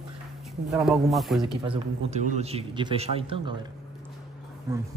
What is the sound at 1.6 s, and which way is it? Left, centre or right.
A man's voice, centre.